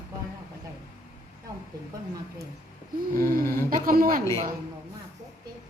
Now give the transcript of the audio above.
ก่อนเราก็ได้เราเป็นคนมักเลย เราคำนวณบ่ ออกมาปุ๊บเป๊ะ